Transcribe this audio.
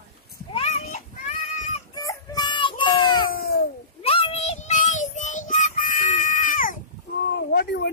Very fun to fly. Very amazing about. Oh, what do you want?